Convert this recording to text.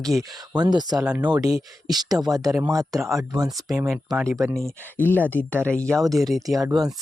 ಒಂದು ಸಲ ನೋಡಿ, ಇಷ್ಟವಾದರೆ ಮಾತ್ರ ಅಡ್ವಾನ್ಸ್ ಪೇಮೆಂಟ್ ಮಾಡಿ ಬನ್ನಿ. ಇಲ್ಲದಿದ್ದರೆ ಯಾವುದೇ ರೀತಿಯ ಅಡ್ವಾನ್ಸ್.